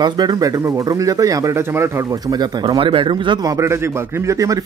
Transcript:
Last bedroom, bedroom में water मिल जाता है। यहाँ पर अटैच हमारा थर्ड वॉशरूम आ जाता है और हमारे बेडरूम के साथ वहाँ पर अटैच एक बालकनी मिल जाती है। हमारी।